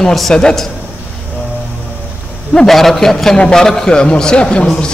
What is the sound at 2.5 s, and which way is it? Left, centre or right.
A man's voice, centre.